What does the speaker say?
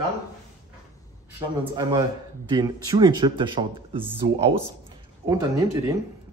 Dann schnappen wir uns einmal den Tuning-Chip, der schaut so aus. Und dann nehmt ihr den.